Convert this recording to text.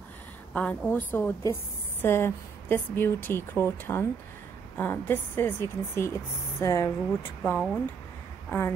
And also this beauty croton, this is, you can see it's root bound, and